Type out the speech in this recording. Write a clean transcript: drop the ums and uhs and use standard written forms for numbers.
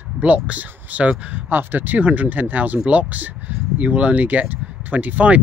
blocks. So after 210,000 blocks, you will only get 25